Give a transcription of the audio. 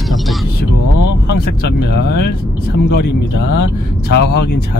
깜빡 켜시고 황색 점멸 삼거리입니다. 좌우 확인 잘.